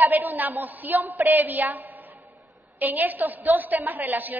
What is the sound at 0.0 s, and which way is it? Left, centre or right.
A woman's voice, right.